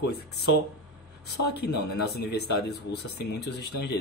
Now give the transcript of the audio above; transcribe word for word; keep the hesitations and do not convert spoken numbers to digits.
Coisa que só, só aqui não, né? Nas universidades russas tem muitos estrangeiros.